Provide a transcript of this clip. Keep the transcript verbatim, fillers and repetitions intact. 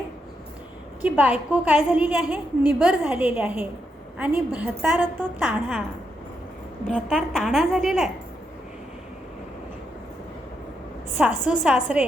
की बायको काय झालेली आहे? निबर झालेली आहे आणि भ्रतार तो ताणा, भ्रतार ताणा झालेला आहे. सासू सासरे.